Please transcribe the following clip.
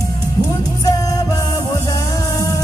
붙잡아보자.